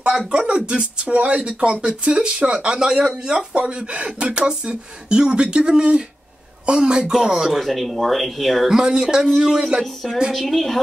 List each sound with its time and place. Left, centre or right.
0.3 s speech: right
7.6 s speech: centre
8.7 s speech: centre
10.3 s speech: centre